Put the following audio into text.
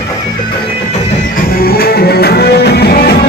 (no speech)